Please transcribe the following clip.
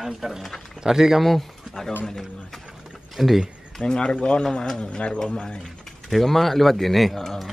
Tadi kamu Barongan iki, Mas. Endi? Ning ngarep kono, Mang, ngarep omahe. Ya kamu liwat gini. Heeh.